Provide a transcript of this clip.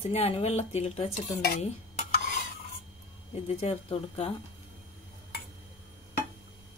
ഞാൻ വെള്ളത്തിലിട്ട് വെച്ചിട്ടുണ്ടായി. ഇത് ചേർത്ത് കൊടുക്കാം.